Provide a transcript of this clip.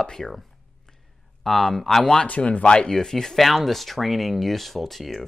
Up here. I want to invite you, if you found this training useful to you,